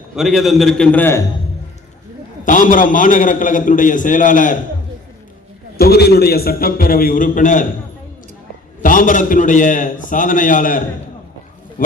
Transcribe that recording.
வருகை தந்திருக்கின்ற தாம்பரம் மாநகர கழகத்தினுடைய செயலாளர், தொகுதியினுடைய சட்டப்பேரவை உறுப்பினர், தாம்பரத்தினுடைய சாதனையாளர்.